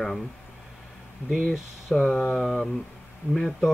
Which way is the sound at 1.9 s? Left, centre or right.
Left.